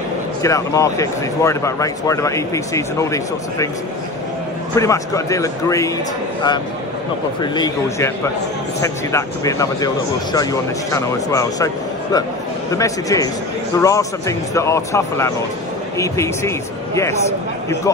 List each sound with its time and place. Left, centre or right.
0.4 s speech: centre
4.7 s speech: centre
7.5 s speech: centre